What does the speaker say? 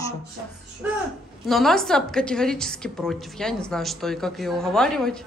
Но Настя категорически против. Я не знаю, что и как ее уговаривать.